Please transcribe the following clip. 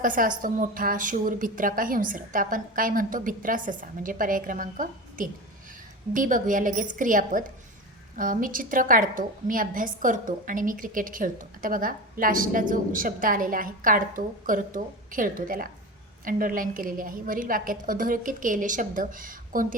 कसा असतो? मोठा, शूर, भित्रा का हिंस्र? तर आपण काय म्हणतो? भित्रा ससा, म्हणजे पर्याय क्रमांक 3. डी बघूया लगेच. क्रियापद. मी चित्र काढतो, मी अभ्यास करतो आणि मी क्रिकेट खेळतो. आता बघा, लास्टला जो शब्द आलेला आहे काढतो, करतो, खेळतो, त्याला अंडरलाईन केलेले आहे. वरील वाक्यात अधोरेखित केलेले शब्द कोणते?